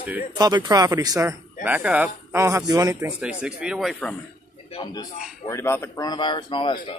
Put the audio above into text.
Dude. Public property, sir. Back up. I don't have to do anything. Stay 6 feet away from me. I'm just worried about the coronavirus and all that stuff.